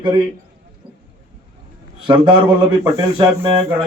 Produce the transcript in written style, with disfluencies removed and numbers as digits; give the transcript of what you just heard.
કરી. સરદાર વલ્લભભાઈ પટેલ સાહેબને ઘણા.